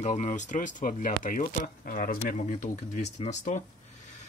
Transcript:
Головное устройство для Toyota, размер магнитолки 200 на 100.